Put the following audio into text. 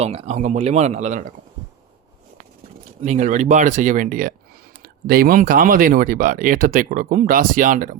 அவங்க மூலியமாக நல்லது நடக்கும். நீங்கள் வழிபாடு செய்ய வேண்டிய தெய்வம் காமதேனு வழிபாடு ஏற்றத்தை கொடுக்கும். ராசியா நிறம்.